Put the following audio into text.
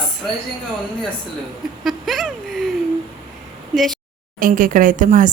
సర్ప్రైజింగ్గా ఉంది అసలు. ఇంక ఇక్కడైతే మా